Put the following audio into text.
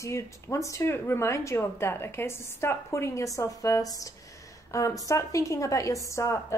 Wants to remind you of that, okay? So start putting yourself first. Start thinking about